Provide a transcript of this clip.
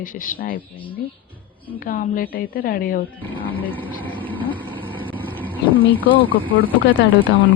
వేసేసిన, అయిపోయింది. ఇంకా ఆమ్లెట్ అయితే రెడీ అవుతుంది. ఆమ్లెట్ చేసేస్తున్నా. మీకు ఒక పొడుపు కథ అడుగుతాం.